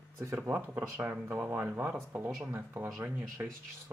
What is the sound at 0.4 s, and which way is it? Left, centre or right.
Speech, right.